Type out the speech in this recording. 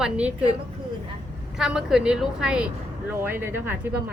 วันนี้คือ เมื่อคืนอะ ถ้าเมื่อคืนนี้ลูกให้100เลยเจ้าค่ะที่ประมาณ